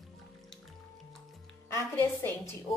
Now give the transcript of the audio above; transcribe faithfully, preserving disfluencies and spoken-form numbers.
Acrescente o